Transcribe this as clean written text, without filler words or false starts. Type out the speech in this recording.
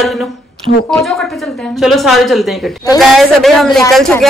हो जाओ, इकट्ठे चलते हैं। चलो सारे चलते हैं इकट्ठे। तो गाइस अभी हम निकल चुके।